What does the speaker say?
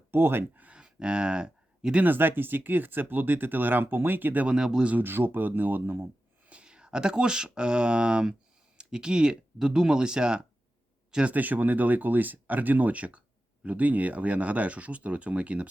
Погань, єдина здатність яких — це плодити телеграм-помийки, де вони облизують жопи одне одному. А також які додумалися через те, що вони дали колись ордіночок людині, а я нагадаю, що Шустеру, цьому, який написав.